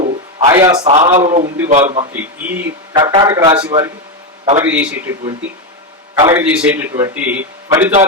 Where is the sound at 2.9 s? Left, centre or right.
Centre.